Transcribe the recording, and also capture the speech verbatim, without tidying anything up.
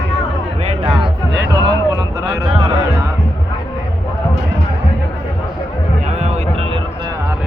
ರೇಟಾ? Rate ಒಂದೊಂದು ಒಂದೊಂದು ಥರ ಇರುತ್ತೆ ಅಣ್ಣ. ಯಾವ್ಯಾವ ಇದ್ರಲ್ಲಿ ಇರುತ್ತೆ ಆ.